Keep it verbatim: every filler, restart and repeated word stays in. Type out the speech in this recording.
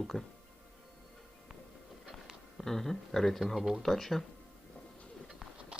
Угу. Рейтингова удача.